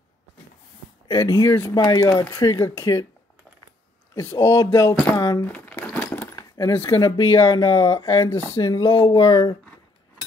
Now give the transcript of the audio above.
And here's my trigger kit. It's all Delton, and it's going to be on Anderson lower.